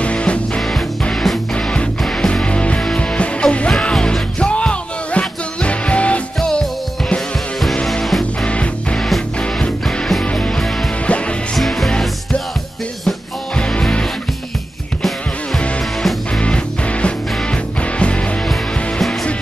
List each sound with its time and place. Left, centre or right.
0.0 s music: centre
0.6 s music: centre
1.5 s music: centre
7.7 s music: centre
11.5 s music: centre
13.6 s music: centre
16.3 s music: centre
18.5 s music: centre